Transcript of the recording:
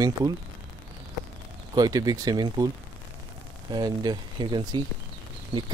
Pool, quite a big swimming pool, and you can see the.